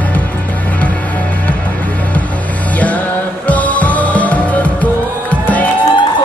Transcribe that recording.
อยากร้องตะโกนให้ทุก